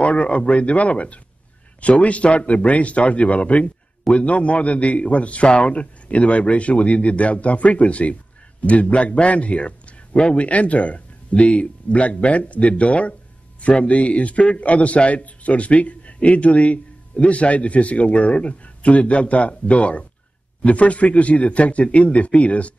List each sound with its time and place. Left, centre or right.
0.0 s a man's voice: left